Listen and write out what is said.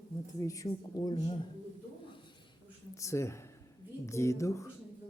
Матвійчук Ольга. Це дідух.